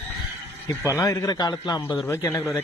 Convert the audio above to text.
இப்போல்லாம் இருக்கிற காலத்தில் 50 ரூபாய்க்கு என்ன கிலோ?